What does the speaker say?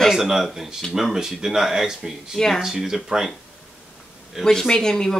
That's another thing. She remember she did not ask me. She did a prank. Which made him even